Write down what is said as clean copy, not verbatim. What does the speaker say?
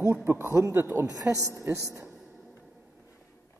Gut begründet und fest ist.